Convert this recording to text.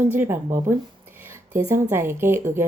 손질 방법은 대상자에게 의견.